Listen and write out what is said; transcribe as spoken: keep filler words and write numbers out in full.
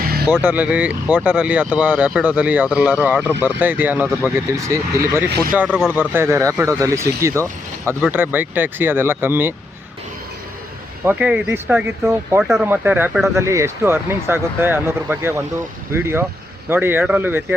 ಪೋರ್ಟರಲ್ಲಿ ಪೋರ್ಟರಲ್ಲಿ ಅಥವಾ ರ್ಯಾಪಿಡೋದಲ್ಲಿ ಯಾವುದ್ರಲ್ಲಾದ್ರು ಆರ್ಡ್ರ್ ಬರ್ತಾ ಇದೆಯಾ ಅನ್ನೋದ್ರ ಬಗ್ಗೆ ತಿಳಿಸಿ. ಇಲ್ಲಿ ಬರೀ ಫುಡ್ ಆರ್ಡ್ರುಗಳು ಬರ್ತಾ ಇದೆ ರ್ಯಾಪಿಡೋದಲ್ಲಿ ಸ್ವಿಗ್ಗಿದು. ಅದು ಬಿಟ್ಟರೆ ಬೈಕ್ ಟ್ಯಾಕ್ಸಿ ಅದೆಲ್ಲ ಕಮ್ಮಿ. ಓಕೆ, ಇದಿಷ್ಟಾಗಿತ್ತು ಪೋರ್ಟರು ಮತ್ತು ರ್ಯಾಪಿಡೋದಲ್ಲಿ ಎಷ್ಟು ಅರ್ನಿಂಗ್ಸ್ ಆಗುತ್ತೆ ಅನ್ನೋದ್ರ ಬಗ್ಗೆ ಒಂದು ವಿಡಿಯೋ. ನೋಡಿ, ಎರಡರಲ್ಲೂ ವ್ಯತ್ಯಾಸ.